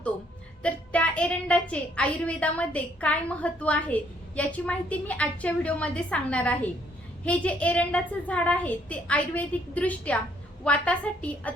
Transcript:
तर त्या एरंडाचे आयुर्वेदामध्ये काय महत्त्व आहे याची माहिती मी आजच्या व्हिडिओमध्ये सांगणार आहे. हे जे एरंडाचं झाड आहे ते आयुर्वेदिक दृष्ट्या वातासाठी.